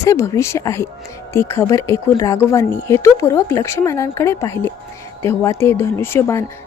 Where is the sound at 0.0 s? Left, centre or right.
Centre.